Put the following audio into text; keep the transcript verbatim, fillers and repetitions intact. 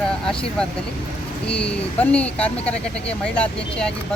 ಆಶೀರ್ವಾದದಲ್ಲಿ ಈ ಬನ್ನಿ ಕಾರ್ಮಿಕರ ಘಟಕ್ಕೆ ಮಹಿಳಾ ಅಧ್ಯಕ್ಷೆಯಾಗಿ.